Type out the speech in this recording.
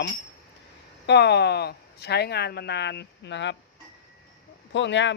ก็ใช้งานมานานนะครับ พวกนี้